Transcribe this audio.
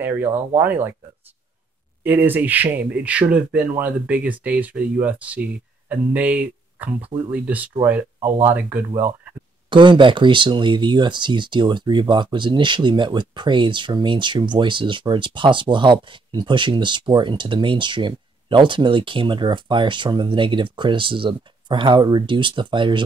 Ariel Helwani like this. It is a shame. It should have been one of the biggest days for the UFC, and they completely destroyed a lot of goodwill. Going back recently, the UFC's deal with Reebok was initially met with praise from mainstream voices for its possible help in pushing the sport into the mainstream. It ultimately came under a firestorm of negative criticism for how it reduced the fighters'